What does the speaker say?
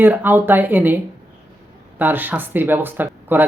আওতায় এনে তার শাস্তির ব্যবস্থা করা।